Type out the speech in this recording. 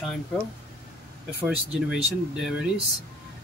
Shine Pro, the first generation, there it is.